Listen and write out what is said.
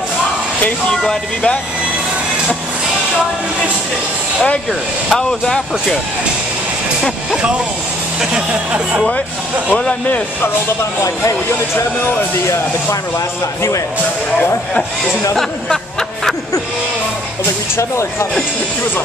Casey, you glad to be back? Edgar, how was Africa? Cold. What? What did I miss? I rolled up and I'm like, hey, were you on the treadmill or the climber last time? He went, what? There's another one? I was like, we treadmill or climber? He was like,